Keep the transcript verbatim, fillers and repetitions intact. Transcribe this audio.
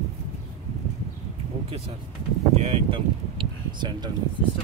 Okay sir, गया एकदम centre में।